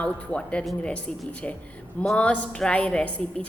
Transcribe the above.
Mouth watering recipe છે, must try recipe.